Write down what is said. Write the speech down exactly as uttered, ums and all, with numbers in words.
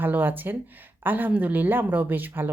ভালো আছেন। আলহামদুলিল্লাহ, আমরাও বেশ ভালো।